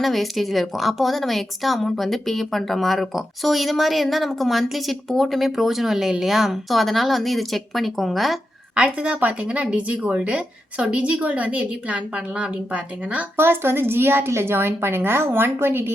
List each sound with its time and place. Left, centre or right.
0.0 s a woman's voice: centre
8.7 s speech: right
13.3 s a woman's voice: right